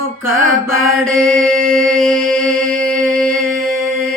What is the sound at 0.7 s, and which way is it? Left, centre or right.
Mantra, right.